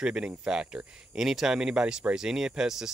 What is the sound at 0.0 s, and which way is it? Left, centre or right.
Speech, centre.